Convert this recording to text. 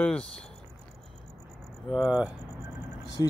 Is C.